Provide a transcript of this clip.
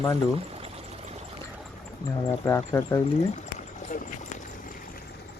માંડવું. ને હવે આપણે આખલા કરી લઈએ.